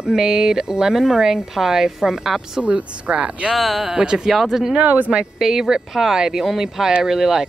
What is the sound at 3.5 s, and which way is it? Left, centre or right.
Speech, centre.